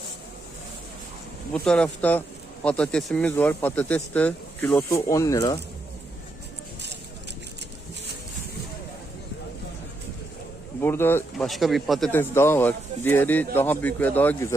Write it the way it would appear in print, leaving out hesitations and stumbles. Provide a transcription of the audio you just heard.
Bu tarafta patatesimiz var. Patates de kilosu 10 lira. Burada başka bir patates daha var. Diğeri daha büyük ve daha güzel.